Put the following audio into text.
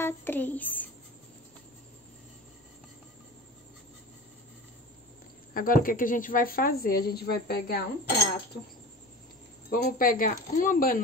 3. Agora, o que que a gente vai fazer? A gente vai pegar um prato, vamos pegar uma banana.